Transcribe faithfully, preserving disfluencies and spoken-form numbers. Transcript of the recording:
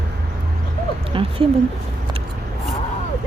อ่ะซิมเบิ่ง